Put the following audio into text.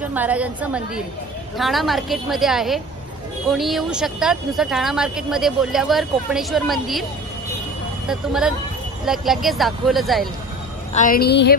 महाराजांचं मंदिर ठाणा मार्केटमध्ये आहे. कोणी येऊ शकतात. नुसतं ठाणा मार्केटमध्ये बोलल्यावर कोपिनेश्वर मंदिर तर तुम्हाला लगेच दाखवलं जाईल. आणि हे.